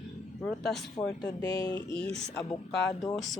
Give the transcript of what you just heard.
Prutas for today is avocado.